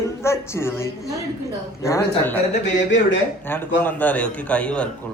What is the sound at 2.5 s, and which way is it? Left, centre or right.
Speech, left.